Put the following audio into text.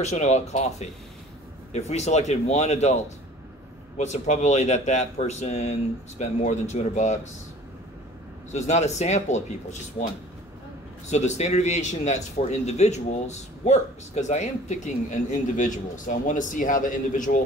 First one about coffee. If we selected one adult, what's the probability that that person spent more than $200? So it's not a sample of people, it's just one. So the standard deviation that's for individuals works because I am picking an individual. So I want to see how the individual